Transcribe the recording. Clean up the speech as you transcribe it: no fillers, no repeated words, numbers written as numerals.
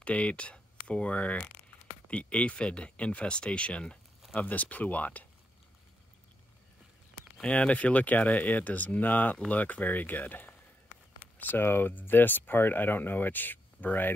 Update for the aphid infestation of this pluot. And if you look at it, it does not look very good. So this part, I don't know which variety.